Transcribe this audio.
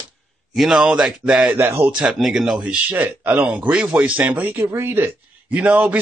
You know, that Hotep nigga know his shit. I don't agree with what he's saying, but he could read it. You know, be